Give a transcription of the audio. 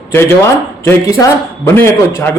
જય જવાન, જય કિસાન. બને એટલો જાગૃત.